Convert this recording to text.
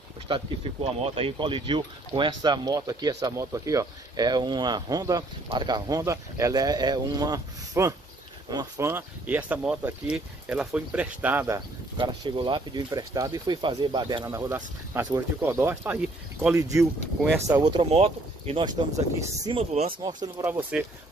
O estado que ficou a moto aí, colidiu com essa moto aqui, ó, é uma Honda, marca Honda, ela é uma Fan, e essa moto aqui, ela foi emprestada. O cara chegou lá, pediu emprestado e foi fazer baderna nas ruas de Codó, está aí, colidiu com essa outra moto e nós estamos aqui em cima do lance mostrando para você.